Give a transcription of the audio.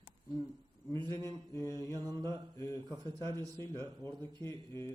Müzenin yanında kafeteryasıyla oradaki